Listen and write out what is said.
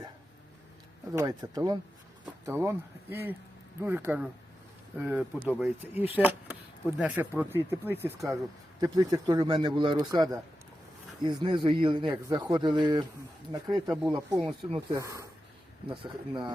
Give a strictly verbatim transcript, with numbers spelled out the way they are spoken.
Називається талон. Талон. І дуже, кажу, е, подобається. І ще одне ще про ці теплиці скажу. В теплицях теж в мене була розсада. І знизу їли, як заходили, накрита була повністю, ну це на, сах- на.